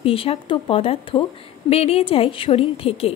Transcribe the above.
বিষাক্ত পদার্থ বেরিয়ে যায় শরীর থেকে।